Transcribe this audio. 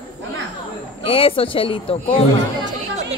Eso, Chelito, coma.